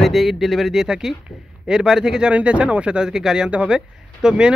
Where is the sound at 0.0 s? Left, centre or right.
Centre.